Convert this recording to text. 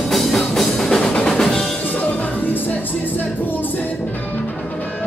So what he said, she said bullshit.